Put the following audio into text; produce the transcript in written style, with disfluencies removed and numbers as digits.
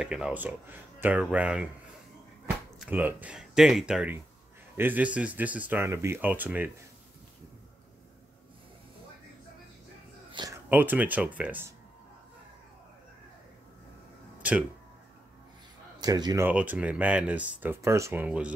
Second also. Third round. Look, Danny 30. This is starting to be ultimate Chokefest 2. Because you know Ultimate Madness, the first one was